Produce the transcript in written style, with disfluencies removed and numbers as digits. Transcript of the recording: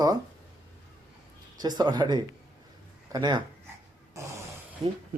చేస్తావా డాడీ? కన్నయ్య.